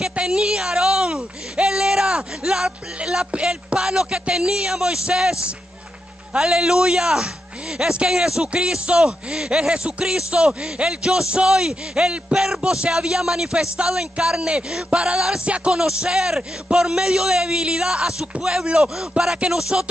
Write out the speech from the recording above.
Que tenía Aarón. Él era el palo que tenía Moisés. Aleluya. Es que en Jesucristo, el yo soy, el verbo se había manifestado en carne para darse a conocer por medio de debilidad a su pueblo, para que nosotros